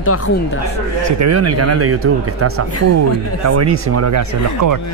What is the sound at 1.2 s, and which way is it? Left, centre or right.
Speech, right.